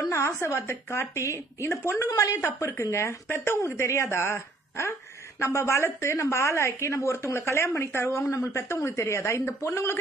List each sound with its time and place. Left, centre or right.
0.1 s a woman's voice: left
2.0 s a woman's voice: left